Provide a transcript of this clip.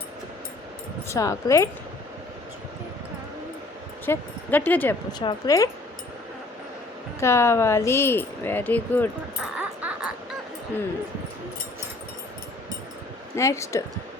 Chocolate. గట్టిగా చెప్పు. Chocolate కావాలి. Very good. Next.